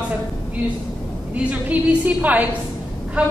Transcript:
Have used, these are PVC pipes.